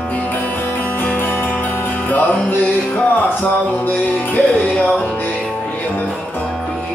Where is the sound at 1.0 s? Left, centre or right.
Left.